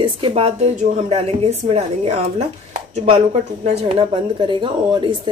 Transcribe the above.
इसके बाद जो हम डालेंगे, इसमें डालेंगे आंवला, जो बालों का टूटना झड़ना बंद करेगा। और इस